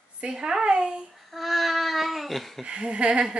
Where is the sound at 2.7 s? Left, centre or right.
Right.